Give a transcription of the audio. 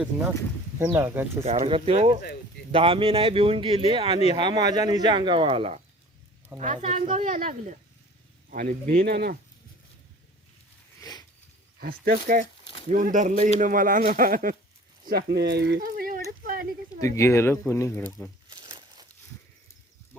ना हे नागाचं. कारण का तो धामी नाही भिवून गेली आणि हा माझ्या आणि हिच्या अंगावर आला. असं अंगावर यायला लागलं. आणि भीन ना हसतेस काय, येऊन धरलं हिनं मला ना शाणे आहे. अहो, एवढंच पाणी कसं ते गेलं कोणीकडे पण.